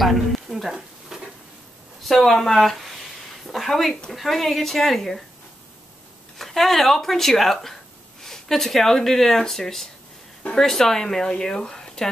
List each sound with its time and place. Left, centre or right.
0.0 s a sound: centre
2.0 s speech: centre
6.3 s speech: centre